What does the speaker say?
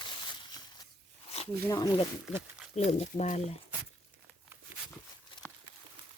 นี่พี่น้อง อันนี้อยากเริ่มอยากบานเลย